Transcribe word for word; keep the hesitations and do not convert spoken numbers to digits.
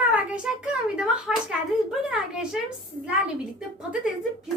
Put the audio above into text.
Merhaba arkadaşlar, kanalıma videoma hoş geldiniz. Bugün arkadaşlarım sizlerle birlikte patatesli pizza.